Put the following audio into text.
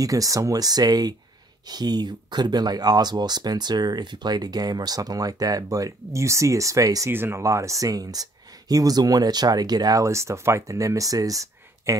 You can somewhat say he could have been like Oswald Spencer if you played the game or something like that, but you see his face. He's in a lot of scenes. He was the one that tried to get Alice to fight the Nemesis. And